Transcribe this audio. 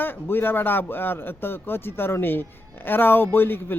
বুইরা বেড়া আর কচি তরুণী এরাও বই লিখে।